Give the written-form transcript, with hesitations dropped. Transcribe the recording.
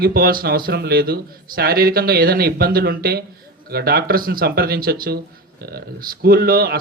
పోవాల్సిన అవసరం లేదు. శారీరకంగా ఏదైనా ఇబ్బందులు ఉంటే డాక్టర్స్ని సంప్రదించవచ్చు. స్కూల్లో.